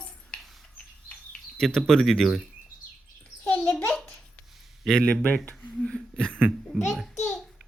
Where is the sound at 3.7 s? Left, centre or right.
Left.